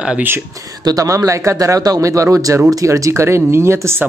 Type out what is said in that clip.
આવી છે. તો તમામ લાયકાત ધરાવતા ઉમેદવારો જરૂરથી અરજી કરે. નિયત.